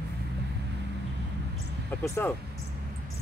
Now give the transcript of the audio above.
Al costado.